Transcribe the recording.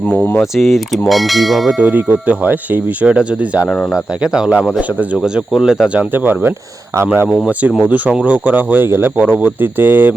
মৌমাছির কি মম কীভাবে তৈরি করতে হয় সেই বিষয়টা যদি জানানো না থাকে তাহলে আমাদের সাথে যোগাযোগ করলে তা জানতে পারবেন। আমরা মৌমাছির মধু সংগ্রহ করা হয়ে গেলে পরবর্তীতে।